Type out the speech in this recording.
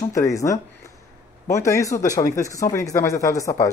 3, né? Bom, então é isso. Deixar o link na descrição para quem quiser mais detalhes dessa página.